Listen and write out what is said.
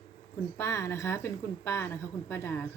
คุณป้านะคะ เป็นคุณป้านะคะ คุณป้าดาค่ะ